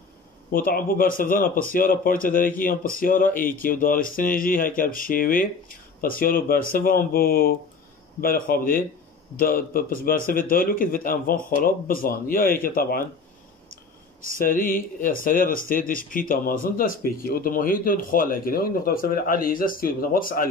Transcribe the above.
و طبعا بو برسفدانا پسیارا پارچە دەرەکی یان پسیارا ئێکێ و دارشتنێ ژی هەکەر بشێوێ پسیار و بەرسڤان بۆ بەر خواب دێ بەرسڤ dialogue ê divêt em van xala bizan. Ya yekê طبعا سەری رستê diş pîta mezin dest pêkî û dimahî de xalekê نقطة بسبب علي is a student. What's Ali?